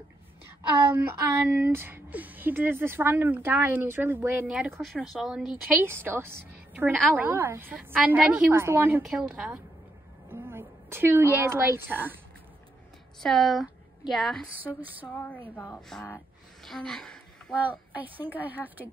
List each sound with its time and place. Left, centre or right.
0.8 s a woman's voice: centre
13.2 s speech: centre
15.5 s a woman's voice: centre